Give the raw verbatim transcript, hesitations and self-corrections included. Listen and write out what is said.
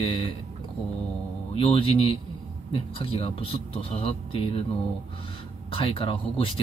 こう、楊枝にね、牡蠣がブスッと刺さっているのを貝からほぐして。